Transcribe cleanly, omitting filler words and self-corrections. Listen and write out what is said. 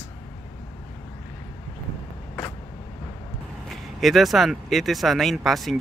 It is a 9 passenger.